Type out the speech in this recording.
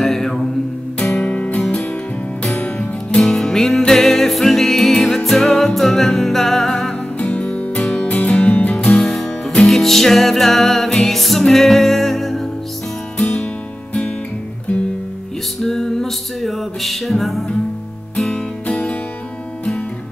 Om. För min del för livet återvända på vilket jävla vis som helst. Just nu måste jag bekänna.